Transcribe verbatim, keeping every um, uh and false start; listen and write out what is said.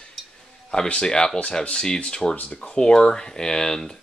Obviously, apples have seeds towards the core, and